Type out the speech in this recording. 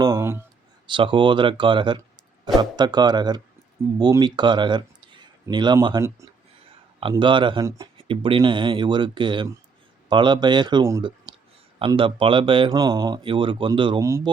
சகோதரக்காரகர், இரத்தக்காரகர், பூமிக்காரகர், நிலமகன், அங்காரகன் இப்படின்னு இவருக்கு பல பெயர்கள் உண்டு. அந்த பல பெயர்களும் இவருக்கு வந்து ரொம்ப.